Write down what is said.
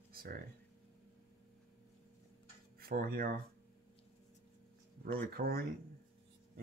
So 4 here, Rolycoly.